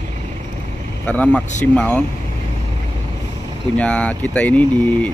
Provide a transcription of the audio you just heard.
Karena maksimal punya kita ini di